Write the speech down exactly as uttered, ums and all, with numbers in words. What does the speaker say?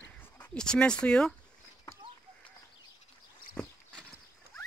İçme suyu.